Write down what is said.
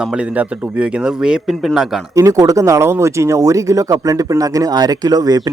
നമ്മൾ ഇതിന്റെ അകത്തിട്ട് ഉപയോഗിക്കുന്നത് വേപ്പിൻ പിണ്ണാക്കാണ്. ഇനി കൊടുക്കുന്ന അളവെന്ന് വെച്ച് കഴിഞ്ഞാൽ 1 കിലോ കപ്പലണ്ടി പിണ്ണാക്കിന് 1/2 കിലോ വേപ്പിൻ